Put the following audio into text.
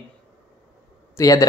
તો યાદ.